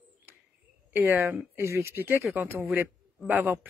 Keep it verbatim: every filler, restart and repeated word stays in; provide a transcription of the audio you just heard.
Et, euh, et je lui expliquais que quand on voulait bah, avoir plus